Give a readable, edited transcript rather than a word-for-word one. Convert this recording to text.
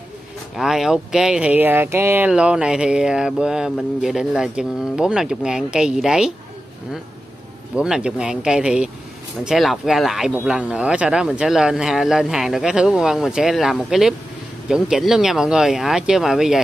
Rồi ok, thì cái lô này thì mình dự định là chừng 40-50 ngàn cây gì đấy. 40-50 ngàn cây thì mình sẽ lọc ra lại một lần nữa, sau đó mình sẽ lên hàng được cái thứ vân vân, mình sẽ làm một cái clip chuẩn chỉnh luôn nha mọi người. Chứ mà bây giờ.